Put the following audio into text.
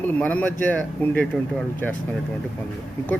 మన మధ్య ఉండేటువంటి వాళ్ళు చేస్తున్నటువంటి పనులు. ఇంకోటి.